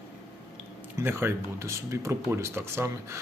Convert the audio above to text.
Нехай буде собі, прополіс так само.